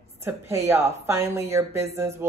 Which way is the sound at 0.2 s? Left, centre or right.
Centre.